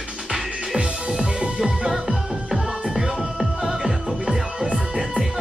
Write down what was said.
Hey yo yo, you want the girl? You gotta put me down first and then take.